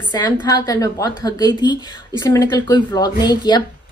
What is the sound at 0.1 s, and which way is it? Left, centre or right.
A woman's voice, centre.